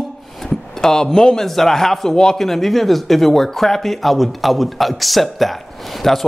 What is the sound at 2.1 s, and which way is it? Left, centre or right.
Speech, centre.